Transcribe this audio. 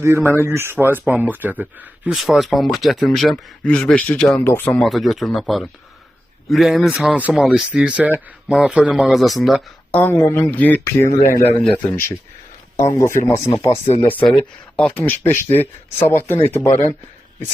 Deyir mənə 100% pambıq gətir. 100% pambıq gətirmişəm, 105-dir, gəlin 90 manata götürün aparın. Ürəyiniz hansı malı istəyirsə, Monotoniya mağazasında Ango'nun yepyeni rənglərini gətirmişik. Ango firmasının pastel dəstləri 65-dir. Sabahdan etibarən.